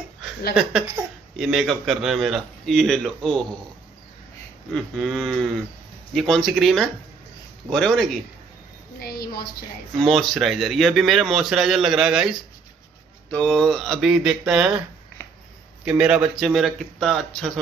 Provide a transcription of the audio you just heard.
लगा। ये मेकअप कर रहे हैं मेरा, ये लो, ओहो। ये कौन सी क्रीम है? गोरे होने की? नहीं, मॉइस्चराइजर। मॉइस्चराइजर। ये अभी मेरा मॉइस्चराइजर लग रहा है गाइस। तो अभी देखते हैं कि मेरा बच्चे मेरा कितना अच्छा सा।